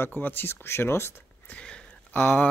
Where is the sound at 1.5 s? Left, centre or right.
Centre.